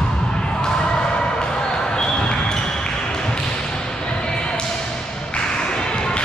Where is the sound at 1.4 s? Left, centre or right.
Centre.